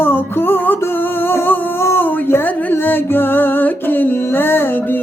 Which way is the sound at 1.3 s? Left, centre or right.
Left.